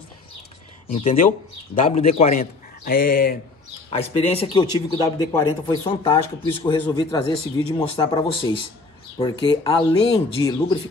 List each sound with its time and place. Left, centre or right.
0.8 s a man's voice: centre